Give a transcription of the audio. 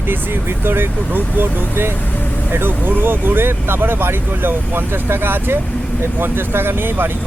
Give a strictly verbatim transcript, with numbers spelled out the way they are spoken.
টিসির ভিতরে একটু ঢুকবো, ঢুকে একটু ঘুরবো, ঘুরে তারপরে বাড়ি চলে যাবো। পঞ্চাশ টাকা আছে, এই পঞ্চাশ টাকা নিয়েই বাড়ি।